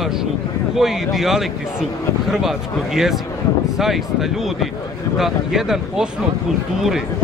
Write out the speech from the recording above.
Koji dijalekti su hrvatskog jezika. Zaista, ljudi, da jedan osnov kulture.